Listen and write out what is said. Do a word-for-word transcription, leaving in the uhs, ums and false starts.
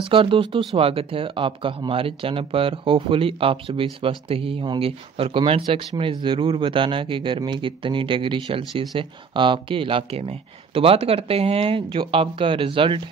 नमस्कार दोस्तों, स्वागत है आपका हमारे चैनल पर। होपफुली आप सभी स्वस्थ ही होंगे और कमेंट सेक्शन में ज़रूर बताना कि गर्मी कितनी डिग्री सेल्सियस है आपके इलाके में। तो बात करते हैं जो आपका रिज़ल्ट।